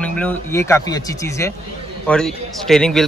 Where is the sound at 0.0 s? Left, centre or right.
Centre.